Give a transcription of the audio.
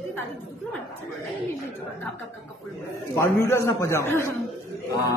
বারমিউডাস না পাজামা?